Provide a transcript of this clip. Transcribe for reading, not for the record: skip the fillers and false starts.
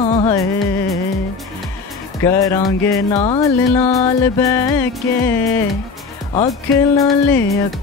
है। करांगे नाल नाल बह के अख नाले।